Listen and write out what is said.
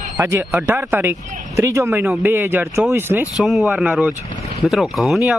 આજે 18 તારીખ, ત્રીજો મહિનો 2024ને સોમવારના રોજ મિત્રો ઘઉંની.